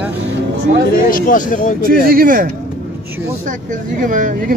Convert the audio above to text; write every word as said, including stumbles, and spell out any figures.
Ishqibozchilik qo'yib Uch yuz yigirma. O'n sakkiz, yigirma, yigirma.